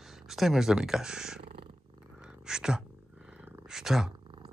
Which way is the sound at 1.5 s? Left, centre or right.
Centre.